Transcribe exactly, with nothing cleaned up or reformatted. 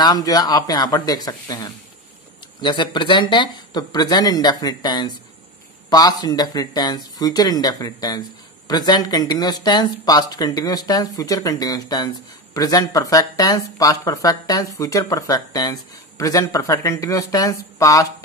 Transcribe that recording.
नाम जो है आप यहाँ पर देख सकते हैं। जैसे प्रेजेंट है तो present indefinite tense, past indefinite tense, future indefinite tense, present continuous tense, past continuous tense, future continuous tense, present perfect tense, past perfect tense, future perfect tense, present perfect continuous tense, past।